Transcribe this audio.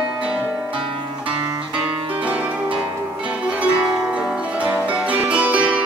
(no speech)